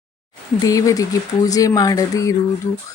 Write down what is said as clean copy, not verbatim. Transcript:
ದೇವರಿಗೆ ಪೂಜೆ ಮಾಡದೇ ಇರುವುದು.